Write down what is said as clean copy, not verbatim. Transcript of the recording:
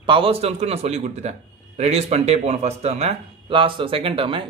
Powers டேர்ம்ஸ்க்கு நான் சொல்லி கொடுத்துட்டேன். ரெடியூஸ் பண்ணிட்டே போகணும் ஃபஸ்ட் டேர்மை, லாஸ்ட் செகண்ட் டேர்மை.